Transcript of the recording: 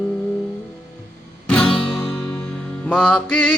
Makikita.